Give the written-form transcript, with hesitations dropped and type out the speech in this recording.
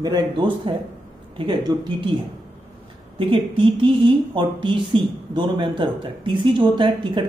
मेरा एक दोस्त है, ठीक है, जो टीटी है। देखिए टीटीई और टीसी दोनों में अंतर होता है। टीसी जो होता है टिकट।